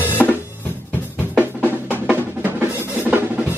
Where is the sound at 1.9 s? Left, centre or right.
Right.